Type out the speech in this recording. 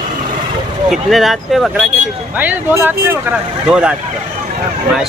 कितने दांत पे बकरा के पीछे? भाई, दो दांत पे बकरा। दो दांत पे।